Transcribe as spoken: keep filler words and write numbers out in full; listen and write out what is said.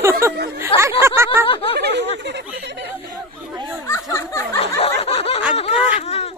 Agka.